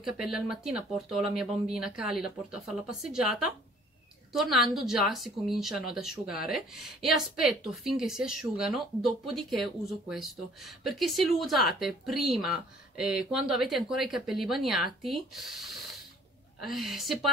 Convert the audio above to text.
I capelli al mattino, porto la mia bambina Kali, la porto a fare la passeggiata. Tornando già si cominciano ad asciugare e aspetto finché si asciugano, dopodiché uso questo, perché se lo usate prima, quando avete ancora i capelli bagnati, se